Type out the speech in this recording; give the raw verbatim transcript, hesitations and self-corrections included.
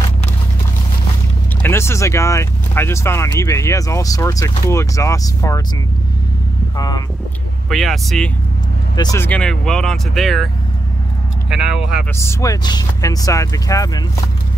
And this is a guy I just found on eBay. He has all sorts of cool exhaust parts and um, but yeah, see, this is gonna weld onto there, and I will have a switch inside the cabin.